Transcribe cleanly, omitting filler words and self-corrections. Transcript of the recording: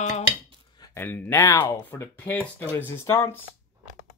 And now for the pièce de résistance.